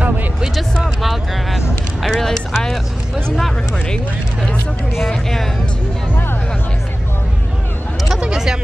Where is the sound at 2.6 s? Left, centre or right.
Centre.